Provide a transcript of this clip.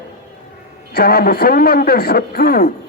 যারা মুসলমানদের শত্রু।